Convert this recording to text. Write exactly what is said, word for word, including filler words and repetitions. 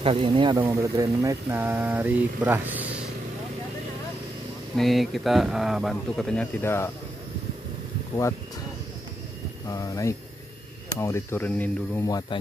Kali ini ada mobil Gran Max narik beras. Ini kita uh, bantu, katanya tidak kuat uh, naik, mau diturunin dulu muatannya.